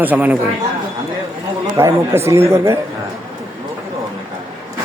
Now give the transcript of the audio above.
সামান্য করে ভাই মুখটা সিলিং করবে।